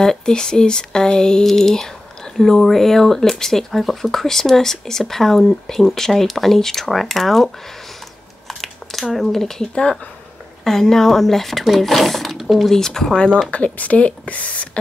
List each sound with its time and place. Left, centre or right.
0.0 s speech: centre
8.5 s a sound: centre
9.1 s speech: centre
13.7 s speech: left